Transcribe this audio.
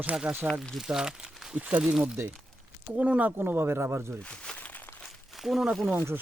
পোশাক আশাক, জুতা ইত্যাদির মধ্যে কোনো না কোনোভাবে রাবার জড়িত, কোনো না কোনো অংশ।